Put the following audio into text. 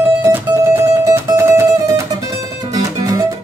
(no speech)